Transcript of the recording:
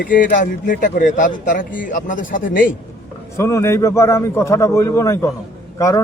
কে এরা লিফলেটটা করে তারা কি আপনাদের সাথে নেই? শুনুন, এই ব্যাপারে আমি কথাটা বলবো নাই কোনো কারণ।